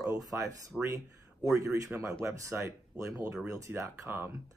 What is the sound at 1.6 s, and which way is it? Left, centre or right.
Speech, right.